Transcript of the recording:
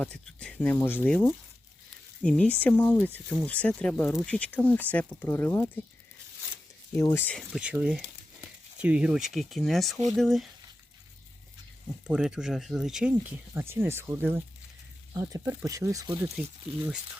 Тут неможливо. І місця мало, тому все треба ручечками, все попроривати. І ось почали ті огірочки, які не сходили. Поряд уже величенькі, а ці не сходили. А тепер почали сходити і ось тут.